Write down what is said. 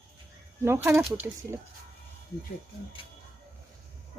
নখানা ফুটেছিল।